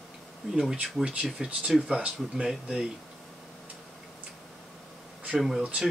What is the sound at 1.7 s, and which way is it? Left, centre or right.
Speech, centre.